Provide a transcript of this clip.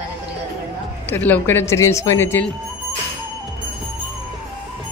परिवारकडनं. तर लवकरच रील्स पण येतील.